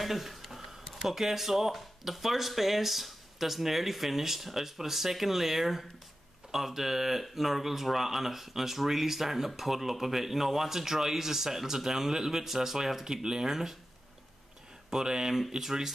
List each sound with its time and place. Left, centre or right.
0.0 s speech: centre
14.9 s speech: right